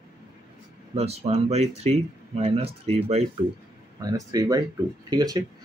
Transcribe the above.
Plus 1 by 3 minus 3 by 2, minus 3 by 2। ଠିକ୍ ଅଛି।